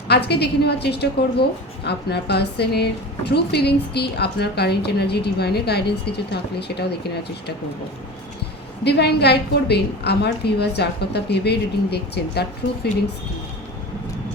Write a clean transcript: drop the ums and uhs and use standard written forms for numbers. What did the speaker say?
আজকে দেখে নেওয়ার চেষ্টা করব আপনার পার্সনের ট্রু ফিলিংস কি, আপনার কারেন্ট এনার্জি, ডিভাইনের গাইডেন্স কিছু থাকলে সেটাও দেখে নেওয়ার চেষ্টা করব। ডিভাইন গাইড করবেন আমার ভিউয়ার্স যার কথা ভেবে রিডিং দেখছেন তার ট্রু ফিলিংস কী।